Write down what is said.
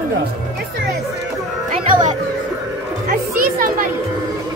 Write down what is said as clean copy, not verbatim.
Yes, there is. I know it. I see somebody.